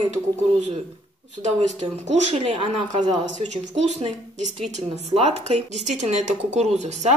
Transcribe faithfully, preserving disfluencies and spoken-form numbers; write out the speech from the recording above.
Эту кукурузу с удовольствием кушали, она оказалась очень вкусной, действительно сладкой. Действительно, это кукуруза.